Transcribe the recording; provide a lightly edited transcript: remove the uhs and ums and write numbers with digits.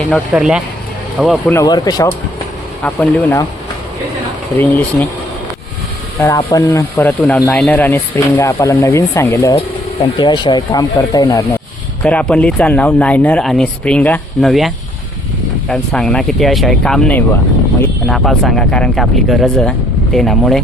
Note करल्या. हो, पुन्हा workshop आपण लिहू नाव तर इंग्लिशने. तर आपण परत नाव नायनर आणि स्प्रिंग आपल्याला नवीन सांगेल, पण त्याशिवाय काम करता येणार नाही. तर आपण लिहिचाल नाव नायनर आणि स्प्रिंगा नव्या, कारण सांगणार की त्याशिवाय काम नाही बुवा. मग पण आपण सांगा, कारण की आपली गरज आहे ते नामुळे.